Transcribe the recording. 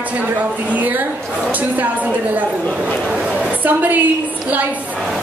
Bartender of the Year 2011. Somebody's life.